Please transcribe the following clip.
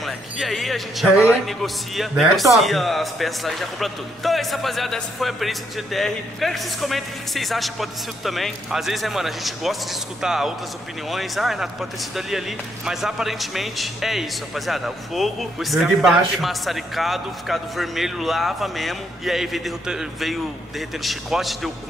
Moleque. E aí a gente já vai lá e negocia as peças aí, já compra tudo. Então é isso, rapaziada, essa foi a perícia do GTR. Quero que vocês comentem o que vocês acham que pode ter sido também. Às vezes, né, mano, a gente gosta de escutar outras opiniões. Ah, Renato, pode ter sido ali, ali. Mas aparentemente é isso, rapaziada. O fogo, o escape deve ter maçaricado, ficado vermelho, lava mesmo. E aí veio derretendo chicote, deu